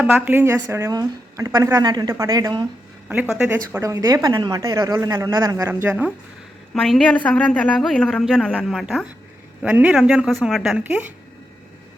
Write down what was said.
బాగా క్లీన్ చేస్తాడేమో, అంటే పనికిరానట్టు ఉంటే పడేయడం, మళ్ళీ కొత్త తెచ్చుకోవడం, ఇదే పని అనమాట. 20 రోజులు నెల ఉన్నదనగా రంజాను. మన ఇండియాలో సంక్రాంతి ఎలాగో ఇలా రంజాన్ అలా అనమాట. ఇవన్నీ రంజాన్ కోసం వాడడానికి.